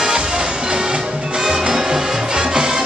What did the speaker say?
(no speech)